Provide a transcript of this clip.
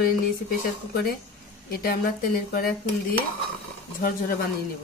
নিয়েছি প্রেসার কুকারে। এটা আমরা তেলের পরে এখন দিয়ে ঝরঝরে বানিয়ে নেব।